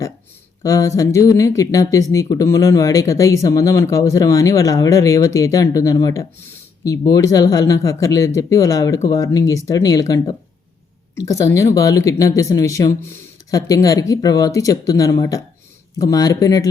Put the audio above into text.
సంజుని kidnap చేసింది ఈ కుటుంబంలోని వాడే కదా, ఈ సంబంధం మనకు అవసరమా అని వాళ్ళ ఆవిడ రేవతి అయితే అంటుందన్నమాట. ఈ బోడి సలహాలు నాకు అక్కర్లేదని చెప్పి వాళ్ళ ఆవిడకు వార్నింగ్ ఇస్తాడు నీలకంఠం. ఇంకా సంజును బాలు కిడ్నాప్ చేసిన విషయం సత్యం గారికి ప్రభావతి చెప్తుందనమాట. ఇంకా మారిపోయినట్లు.